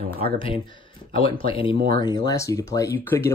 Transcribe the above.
And 1 Agarpain. I wouldn't play any more, any less. You could get